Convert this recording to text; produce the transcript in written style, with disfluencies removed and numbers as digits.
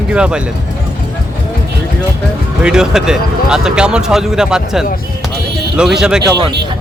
কিভাবে পাইলেন? ভিডিওতে। আচ্ছা, কেমন সহযোগিতা পাচ্ছেন লোক হিসাবে কেমন?